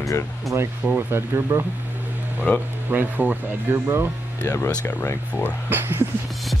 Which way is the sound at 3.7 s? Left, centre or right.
Right.